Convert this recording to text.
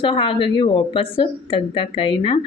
So ಹಾಗಾಗಿ ವಾಪಸ್ಸು ತೆಗ್ದ ಕೈನ.